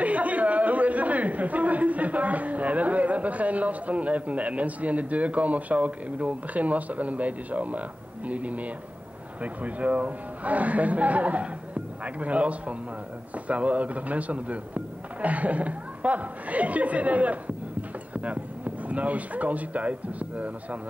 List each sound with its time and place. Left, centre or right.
0.0 s speech: right